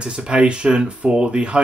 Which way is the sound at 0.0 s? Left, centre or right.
Right.